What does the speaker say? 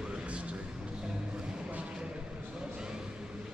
Works.